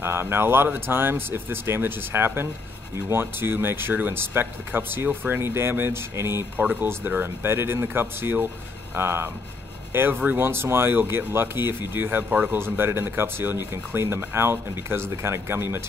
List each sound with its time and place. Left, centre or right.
0.0 s speech: right
6.6 s speech: right